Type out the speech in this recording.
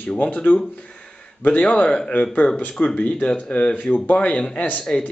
You want to do. But the other purpose could be that if you buy an S80.